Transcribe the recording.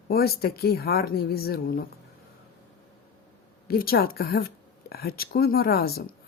Ось такий гарний візерунок. Дівчатка, гачкуймо разом.